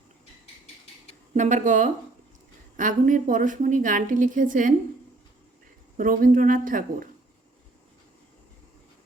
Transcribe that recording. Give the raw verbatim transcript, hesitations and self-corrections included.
Number গ, আগুনের পরশমণি গানটি লিখেছেন রবীন্দ্রনাথ ঠাকুর।